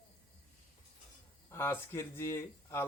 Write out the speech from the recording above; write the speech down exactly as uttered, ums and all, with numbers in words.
আজকের যে।